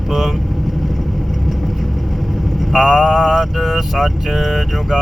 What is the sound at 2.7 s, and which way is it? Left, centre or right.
Speech, centre.